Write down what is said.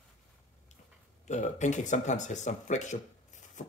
The pancake sometimes has some